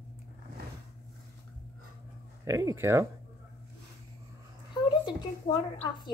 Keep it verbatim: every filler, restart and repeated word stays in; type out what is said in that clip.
There you go. How does it drink water off you?